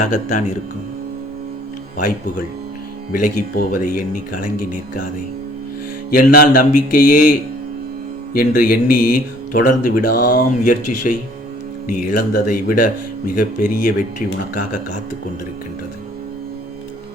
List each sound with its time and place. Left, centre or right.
0.0 s speech: left
3.1 s speech: left
6.1 s speech: left
11.9 s speech: left